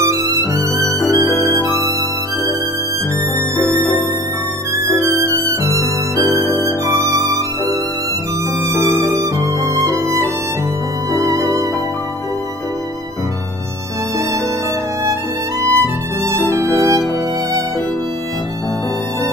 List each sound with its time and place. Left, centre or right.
0.1 s music: right
1.0 s music: left
1.6 s music: right
4.9 s violin: right
6.3 s music: left
9.0 s music: right
15.6 s music: right